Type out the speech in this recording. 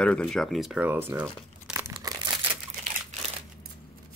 Better than Japanese parallels now.